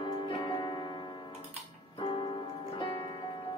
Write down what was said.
(no speech)